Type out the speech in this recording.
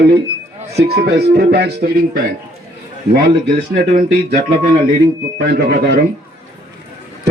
6 2 points leading point. వాళ్ళు గెలిచినటువంటి జట్ల పైన లీడింగ్ పాయింట్ల ప్రకారం.